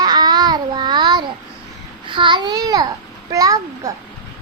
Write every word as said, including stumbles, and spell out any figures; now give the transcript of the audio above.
R war. Hull, plug.